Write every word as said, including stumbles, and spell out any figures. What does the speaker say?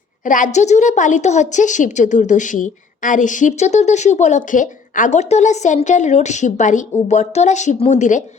রাজ্য জুড়ে পালিত হচ্ছে শিব চতুর্দশী। আর এই শিব চতুর্দশী উপলক্ষে আগরতলা সেন্ট্রাল রোড শিববাড়ি ও বটতলা শিব মন্দিরে।